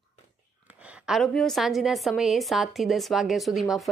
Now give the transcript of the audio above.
આરોપીઓ સાંજના સમયે 7થી 10 વાગ્યા સુધીમાં.